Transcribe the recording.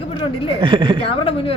ില്ലേ ക്യാമറയുടെ മുന്നിൽ.